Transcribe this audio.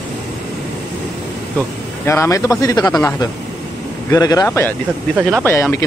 Tuh, yang ramai itu pasti di tengah-tengah tuh. Gara-gara apa ya? Di stasiun apa ya yang bikin